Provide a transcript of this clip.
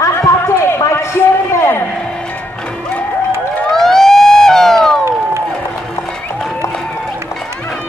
And partake by cheering them.